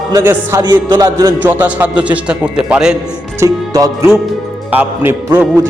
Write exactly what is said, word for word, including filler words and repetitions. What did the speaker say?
আপনাকে সারিয়ে তোলার জন্য যথাসাধ্য চেষ্টা করতে পারেন, ঠিক তদ্রূপ আপনি প্রভু।